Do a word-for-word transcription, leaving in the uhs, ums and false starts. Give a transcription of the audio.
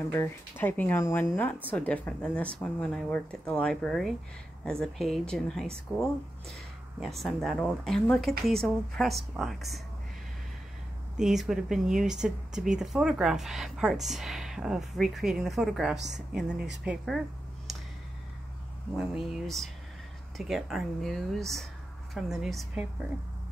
Remember typing on one not so different than this one when I worked at the library as a page in high school. Yes, I'm that old. And look at these old press blocks. These would have been used to, to be the photograph parts of recreating the photographs in the newspaper when we used to get our news from the newspaper.